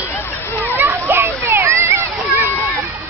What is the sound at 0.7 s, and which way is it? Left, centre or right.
Children playing, right.